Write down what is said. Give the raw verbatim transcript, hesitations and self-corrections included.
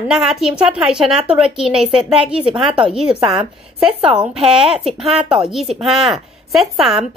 นะคะทีมชาติไทยชนะตุรกีในเซตแรก ยี่สิบห้าต่อยี่สิบสาม เซตสองแพ้ สิบห้าต่อยี่สิบห้า เซตสาม